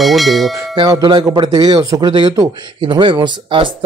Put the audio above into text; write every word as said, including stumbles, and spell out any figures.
Un dedo. Deja tu like, comparte el video, suscríbete a YouTube y nos vemos hasta.